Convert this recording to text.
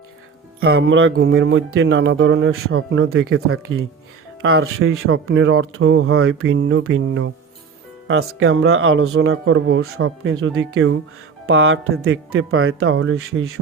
আমরা ঘুমের মধ্যে নানা ধরনের স্বপ্ন দেখে থাকি, আর সেই স্বপ্নের অর্থও হয় ভিন্ন ভিন্ন। আজকে আমরা আলোচনা করব স্বপ্নে যদি কেউ পাট দেখতে পায় তাহলে সেই।